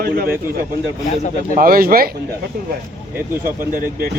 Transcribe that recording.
2115, 15 રૂપિયા. ભાવેશભાઈ? 2115, 1 2.